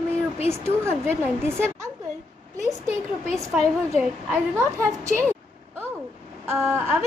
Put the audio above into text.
Me rupees 297. Uncle, please take rupees 500. I do not have change. Oh, I